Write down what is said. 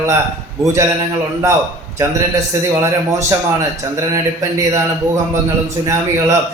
ഭൂചലനങ്ങൾ ഉണ്ടാവും. ചന്ദ്രന്റെ സ്ഥിതി വളരെ മോശമാണ്. ചന്ദ്രനെ ഡിപ്പെൻഡ് ചെയ്താണ് ഭൂകമ്പങ്ങളും സുനാമികളും.